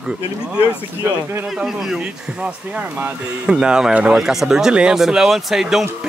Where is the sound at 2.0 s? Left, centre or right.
Centre.